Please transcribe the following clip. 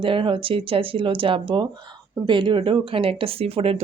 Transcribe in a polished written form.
হচ্ছে ইচ্ছা ছিল যাব বেলি রোডে, ওখানে একটা সি ফুডের।